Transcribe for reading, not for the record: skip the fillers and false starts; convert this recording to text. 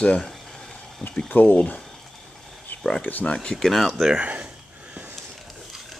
Must be cold. Sprocket's not kicking out there.